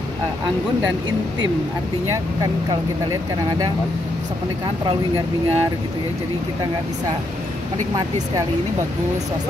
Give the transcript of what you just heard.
Anggun dan intim, artinya kan kalau kita lihat kadang-kadang pernikahan terlalu hingar-bingar gitu ya, jadi kita nggak bisa menikmati sekali. Ini bagus.